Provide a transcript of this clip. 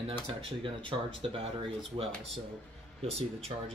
And that's actually going to charge the battery as well. So you'll see the charge.